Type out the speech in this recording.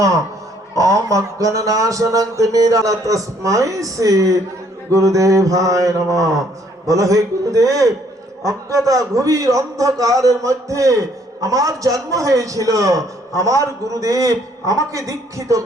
ওম অজ্ঞাননাশনং তিমিরা তস্মৈ শ্রী গুরুদেবায় নমঃ। বলো হে গুরুদেব, অজ্ঞতা গভীর অন্ধকারের মধ্যে আমার জন্ম হয়েছিল, আমার গুরুদেব আমাকে দীক্ষিত।